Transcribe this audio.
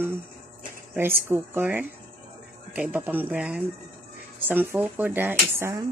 Rice cooker. Kaiba pang brand. Isang Fukuda, isang